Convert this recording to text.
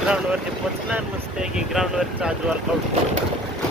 ग्राउंडवरती पोचणार मस्त की ग्राउंडवरचा आज वर्कआउट करू.